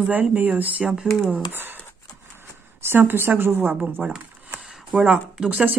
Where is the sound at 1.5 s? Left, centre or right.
Right.